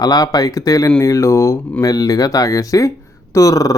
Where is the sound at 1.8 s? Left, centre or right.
Left.